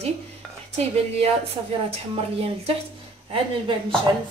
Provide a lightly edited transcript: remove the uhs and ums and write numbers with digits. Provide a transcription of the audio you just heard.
حتى يبان ليا صافي راه تحمر ليا من التحت. عاد من بعد نشعل.